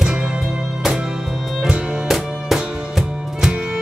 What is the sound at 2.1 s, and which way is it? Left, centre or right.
Music, centre.